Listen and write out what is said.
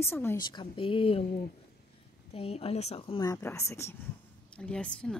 Salões de cabelo, tem, olha só como é a praça aqui. Ali é as finanças.